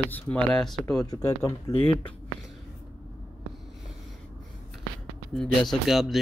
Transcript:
हमारा एसेट हो चुका है कंप्लीट, जैसा कि आप देख।